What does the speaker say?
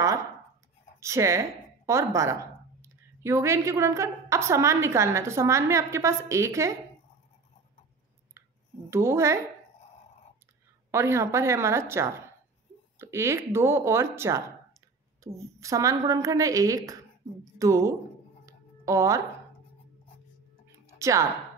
4, 6 और 12, ये हो गए इनके गुणनखंड। अब समान निकालना है, तो समान में आपके पास 1 है, 2 है और यहाँ पर है हमारा 4। तो 1, 2 और 4, तो समान गुणनखंड है 1, 2 और 4।